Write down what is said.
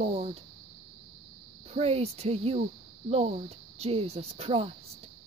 Lord. Praise to you, Lord Jesus Christ.